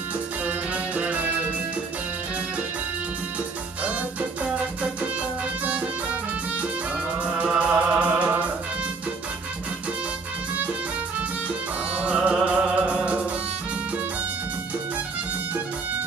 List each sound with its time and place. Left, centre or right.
0.4 s music: right
3.8 s music: right
7.2 s music: right
11.4 s music: right